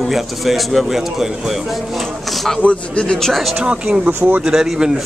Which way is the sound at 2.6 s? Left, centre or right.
Left.